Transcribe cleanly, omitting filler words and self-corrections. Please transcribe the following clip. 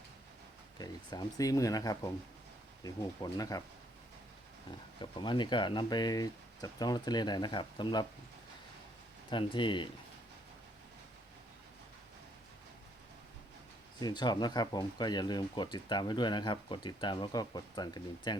ก็อีก3-4มื้อนะครับผม ถึงหูผลนะครับ ก็ประมาณนี้ก็นำไปจับจองลอตเตอรี่ได้นะครับสำหรับ ท่านที่ ชื่นชอบนะครับผมก็อย่าลืมกดติดตามไว้ด้วยนะครับ กดติดตามแล้วก็กดสั่นกระดิ่งแจ้ง